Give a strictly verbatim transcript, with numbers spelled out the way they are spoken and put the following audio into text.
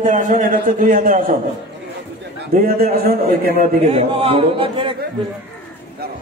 আসন, এটা হচ্ছে দুই হাতের আসন, দুই হাতের আসন। ওই ক্যামেরার দিকে যাও, বড়।